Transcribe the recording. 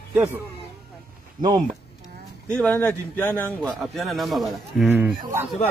Tefyo? Nomba. Tili balanda ati mpyana ngwa apyana na mabala. Bushe ba